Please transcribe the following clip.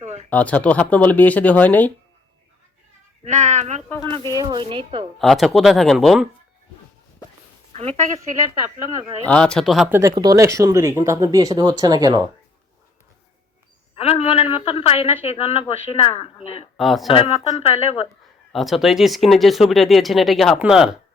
আচ্ছা, তো আপনার বলে বিয়ে শাদী হয় নাই? না, আমার কখনো বিয়ে হয়নি তো। আচ্ছা, কোথায় থাকেন বোন? আমি থাকি সিলেট চাপলঙ্গা ভাই। আচ্ছা, তো আপনি দেখুন তো অনেক সুন্দরী, কিন্তু আপনার বিয়ে শাদী হচ্ছে না কেন? আমার মনের মতন পাই না, সেই জন্য বসি না, মানে আচ্ছা। মনের মতন পাইলে বসি। আচ্ছা, তো এই যে স্ক্রিনে যে ছবিটা দিয়েছেন এটা কি আপনার?